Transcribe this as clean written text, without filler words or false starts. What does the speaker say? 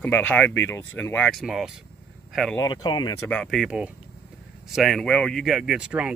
About hive beetles and wax moths. Had a lot of comments about people saying, well, you got good strong